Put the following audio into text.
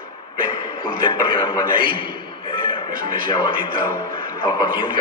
Bé, content perquè vam guanyar ahir, a més a més ja ho ha dit el Joaquín, que